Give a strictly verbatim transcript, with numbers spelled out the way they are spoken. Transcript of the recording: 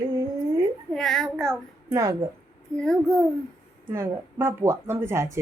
നാഗം. നാഗം. നാഗം. നാഗം. വാ, പോവാ നമുക്ക് ചാച്ച.